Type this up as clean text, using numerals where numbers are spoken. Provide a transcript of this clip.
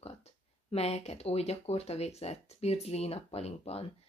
Melyeket oly gyakorta végzett Beardsley nappalinkban.